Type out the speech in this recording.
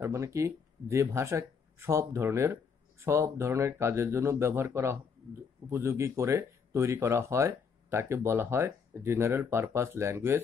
তার মানে কি, যে ভাষা সব ধরনের কাজের জন্য ব্যবহার করা উপযোগী করে তৈরি করা হয়, তাকে বলা হয় general purpose language.